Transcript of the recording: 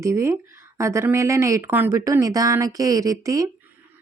ಅದರ ಮೇಲೇ ಇಟ್ಕೊಂಡ್ಬಿಟ್ಟು ನಿಧಾನಕ್ಕೆ ಈ ರೀತಿ.